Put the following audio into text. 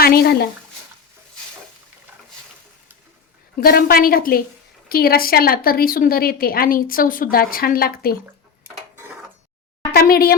पाणी घाला. गरम पाणी घातले की रश्श्याला तर्री सुंदर येते आणि चवसुद्धा छान लागते. आता मीडियम.